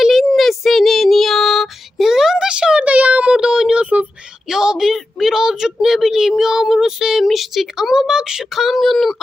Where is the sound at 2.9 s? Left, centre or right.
Right.